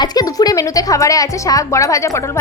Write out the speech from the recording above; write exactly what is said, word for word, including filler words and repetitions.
আজকে দুপুরে মেনুতে খাবারে আছে শাক, বড়া ভাজা, পটল।